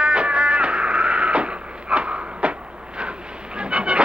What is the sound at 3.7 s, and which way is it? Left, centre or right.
Goose, right.